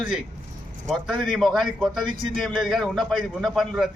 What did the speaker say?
కొత్తది నీ మొఖానికి కొత్తది ఇచ్చింది ఏం లేదు, కానీ ఉన్న పనులు రద్దు.